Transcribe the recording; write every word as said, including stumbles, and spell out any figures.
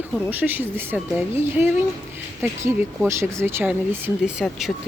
Хороший шістдесят дев'ять гривень. Та ківі кошик, звичайно, вісімдесят чотири.